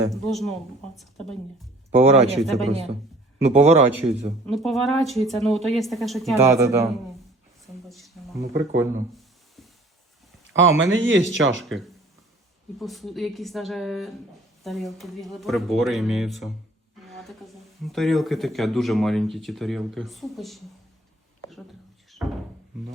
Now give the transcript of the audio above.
Должно, а це в тебе ні. Ні, в тебе Поворачується просто. Ну, поворачується. Ну, поворачується, ну то є таке, що тягнеться. Да. Ні. Це, бачиш, нема. Ну, прикольно. А, у мене є чашки. І якісь даже тарілки дві глибокі. Прибори имеются. Ну, а ти казав. Ну, тарілки таке, дуже маленькі ті тарілки. Супочні. Що ти хочеш? Да.